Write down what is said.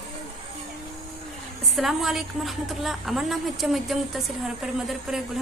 আসসালামু আলাইকুম রহমতুল্লাহ। আমার নাম হচ্ছে মধ্য মুত্তাসিল হরফের মদের পরে।